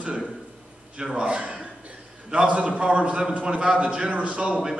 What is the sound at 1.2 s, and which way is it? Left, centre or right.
A man's voice, right.